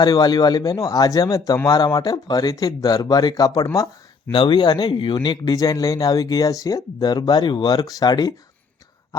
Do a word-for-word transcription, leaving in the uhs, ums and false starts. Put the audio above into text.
મારી વાલી વાલી બહેનો, આજે અમે તમારા માટે ફરીથી દરબારી કાપડમાં નવી અને યુનિક ડિઝાઇન લઈને આવી ગયા છીએ, દરબારી વર્ક સાડી.